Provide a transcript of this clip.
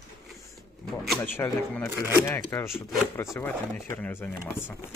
Бо начальник мене підганяє і каже, що треба працювати, а не хернею займатися.